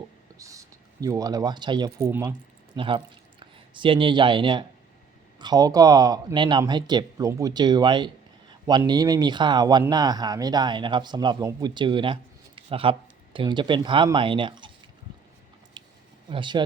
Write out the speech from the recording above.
อยู่อะไรวะชัยภูมิมั้งนะครับ เซียนใหญ่ๆเนี่ย เขาก็แนะนำให้เก็บหลวงปู่จือไว้ วันนี้ไม่มีค่าวันหน้าหาไม่ได้นะครับสำหรับหลวงปู่จือนะครับ ถึงจะเป็นพระใหม่เนี่ย เชื่อ